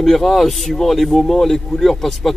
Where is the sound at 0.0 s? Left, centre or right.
Centre.